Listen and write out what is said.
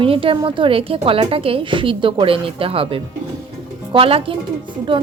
মিনিটের মতো রেখে কলাটাকে সিদ্ধ করে নিতে হবে। কলা কিন্তু ফুটন্ত।